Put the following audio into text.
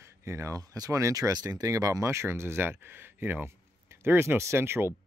You know, that's one interesting thing about mushrooms is that, you know, there is no central